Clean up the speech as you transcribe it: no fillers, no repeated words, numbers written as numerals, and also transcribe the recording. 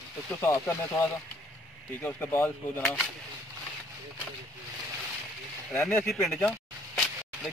इसको साफ करना है थोड़ा सा, ठीक है। उसके बाद इसको जनाब, ਰਹਿੰਦੇ ਅਸੀਂ ਪਿੰਡ 'ਚ।